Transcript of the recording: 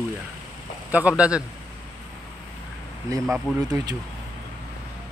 Ya. Cukup dah, Sen. 57.